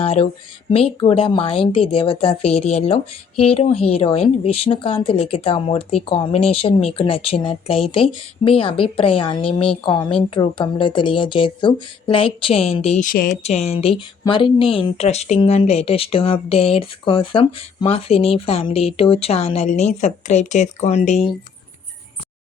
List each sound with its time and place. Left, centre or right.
0.0 s a woman's voice: left